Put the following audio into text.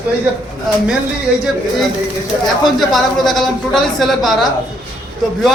তো এই যে মেনলি এই যে এই এখন যে পায়রাগুলো দেখালাম টোটালি সেলের পায়রা। তো।